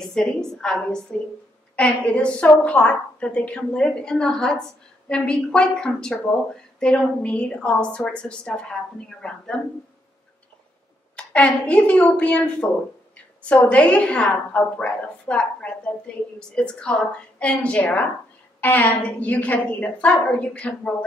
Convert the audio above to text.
Cities, obviously, and it is so hot that they can live in the huts and be quite comfortable. They don't need all sorts of stuff happening around them. And Ethiopian food. So they have a bread, a flat bread that they use. It's called injera, and you can eat it flat or you can roll